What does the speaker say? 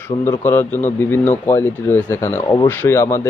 সুন্দর করার জন্য বিভিন্ন কোয়ালিটি রয়েছে এখানে। অবশ্যই আমাদের।